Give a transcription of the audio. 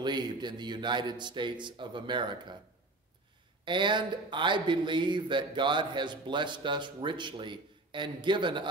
Believed in the United States of America. And I believe that God has blessed us richly and given